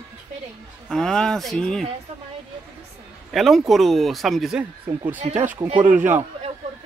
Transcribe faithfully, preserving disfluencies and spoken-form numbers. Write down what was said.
Diferente. Só Ah, sim. O resto, a maioria é tudo cinza. Ela é um couro, sabe me dizer? Se é um couro sintético ou um couro original? É o couro.